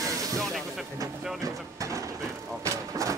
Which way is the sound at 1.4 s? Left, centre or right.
Right.